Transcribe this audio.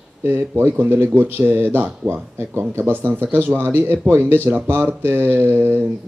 E poi con delle gocce d'acqua, ecco, anche abbastanza casuali, e poi invece la parte